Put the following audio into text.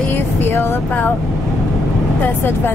Do you feel about this adventure?